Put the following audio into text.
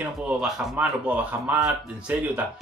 No puedo bajar más, no puedo bajar más, en serio, tal.